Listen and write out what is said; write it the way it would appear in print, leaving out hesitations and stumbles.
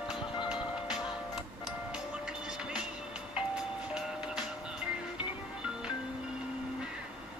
What could this be?